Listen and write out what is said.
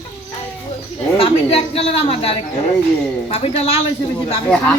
বাবিটা এক কালার, আমার আরেক কালার। এই যে। বাবিটা লাল হয়েছে বেশি, বাবির।